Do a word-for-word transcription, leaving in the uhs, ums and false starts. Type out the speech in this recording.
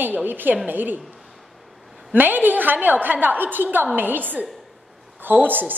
有一片梅林，梅林还没有看到，一听到梅字，口齿。